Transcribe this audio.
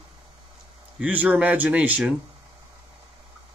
Use your imagination.